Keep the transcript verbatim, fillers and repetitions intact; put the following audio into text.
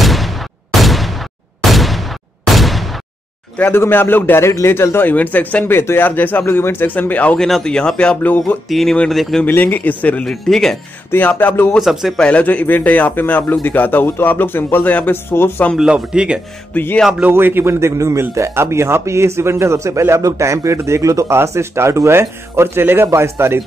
तो यार देखो मैं आप लोग डायरेक्ट ले चलता हूँ इवेंट सेक्शन पे। तो यार जैसे आप लोग इवेंट सेक्शन पे आओगे ना तो यहाँ पे आप लोगों को तीन इवेंट देखने को मिलेंगे इससे रिलेटेड, ठीक है। तो यहाँ पे आप लोगों को सबसे पहला जो इवेंट है यहाँ पे मैं आप लोग दिखाता हूँ। तो आप लोग सिंपल से यहाँ पे show some love, ठीक है। तो ये आप लोगों को एक इवेंट देखने को मिलता है। अब यहाँ पे ये इस इवेंट का सबसे पहले आप लोग टाइम पीरियड देख लो, तो आज से स्टार्ट हुआ है और चलेगा बाईस तारीख।